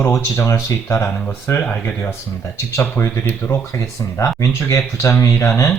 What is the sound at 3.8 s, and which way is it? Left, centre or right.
Speech, left.